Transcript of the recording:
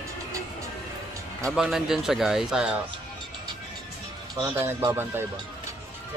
Habang nandyan siya guys, tayo, parang tayo nagbabantay ba?